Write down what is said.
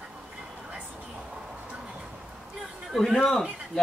Uy, no.